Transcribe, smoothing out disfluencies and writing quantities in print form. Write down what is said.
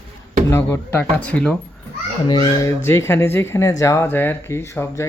নগদ টাকা ছিল, মানে যেখানে যেখানে যাওয়া যায় আর কি সব জায়গায়।